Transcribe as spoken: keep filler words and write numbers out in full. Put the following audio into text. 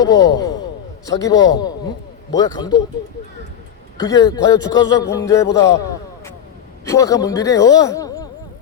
뭐 사기범, 응? 뭐야, 강도? 그게 과연 주가 조작 범죄보다 흉악한 범죄니? 어?